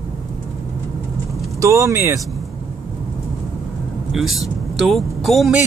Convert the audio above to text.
Tô mesmo. Eu estou com